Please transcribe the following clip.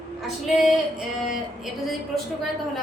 আসলে এটা যদি প্রশ্ন করেন তাহলে।